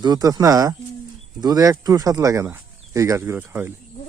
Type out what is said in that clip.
দুধ আছে না, দুধ একটু স্বাদ লাগে না এই ঘাসগুলো খাওয়াইলে।